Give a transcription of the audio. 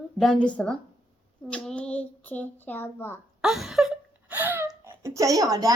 Dance చేస్తావా? చెయ్యవా?